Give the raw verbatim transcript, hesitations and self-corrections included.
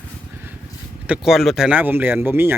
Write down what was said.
แต่ก่อนรถไถนาผมแล่นบ่มีหยัง